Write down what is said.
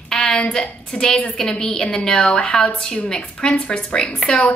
And today's is gonna be in the know how to mix prints for spring. So